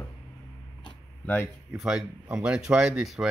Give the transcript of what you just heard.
Like if I'm gonna try it this way.